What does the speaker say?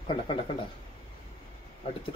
കണ്ട കണ്ട കണ്ട, അടുത്ത്.